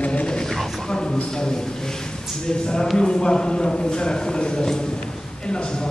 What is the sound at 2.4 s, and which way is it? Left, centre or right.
A man's voice, centre.